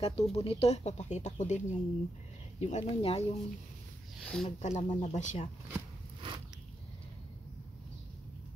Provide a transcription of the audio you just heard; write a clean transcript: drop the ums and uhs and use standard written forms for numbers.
Katubo nito, papakita ko din yung ano niya, yung nagkalaman na ba siya.